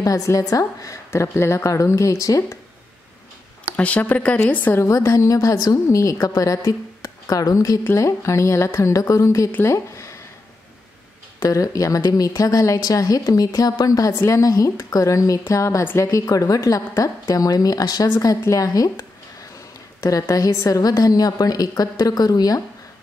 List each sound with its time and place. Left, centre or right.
0.0 s a woman's voice: left
3.7 s speech: centre
4.7 s speech: left
7.8 s a woman's voice: left
11.5 s speech: left
18.5 s speech: left